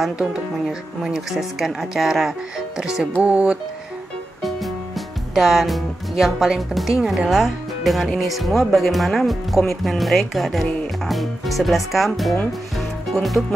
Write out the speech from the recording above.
Untuk menyukseskan acara tersebut. Dan yang paling penting adalah dengan ini semua bagaimana komitmen mereka dari 11 kampung untuk.